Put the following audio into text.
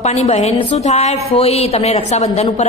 પપ્પાની બહેન શું થાય? ફોઈ. તમને રક્ષાબંધન ઉપર.